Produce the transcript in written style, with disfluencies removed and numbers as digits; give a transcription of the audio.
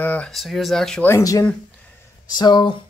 So here's the actual engine. So